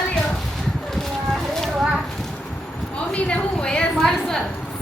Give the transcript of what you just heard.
વાહ રે વાહ. મમ્મીને શું હોય, એઝ યુઝ્યુઅલ.